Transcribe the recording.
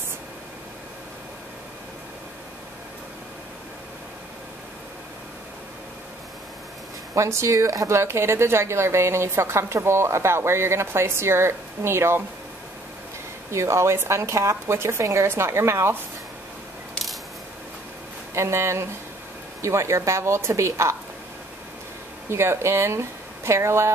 Once you have located the jugular vein and you feel comfortable about where you're going to place your needle, you always uncap with your fingers, not your mouth. And then you want your bevel to be up. You go in parallel.